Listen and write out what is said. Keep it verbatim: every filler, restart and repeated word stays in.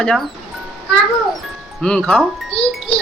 ভাজা। হুম, খাও।